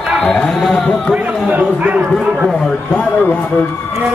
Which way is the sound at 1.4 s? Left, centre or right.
Right.